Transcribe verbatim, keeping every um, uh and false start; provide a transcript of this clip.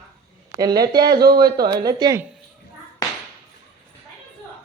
એ લેતી આય, જોવું હોય તો એ લેતી આય.